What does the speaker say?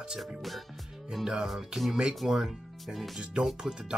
everywhere. And can you make one and just don't put the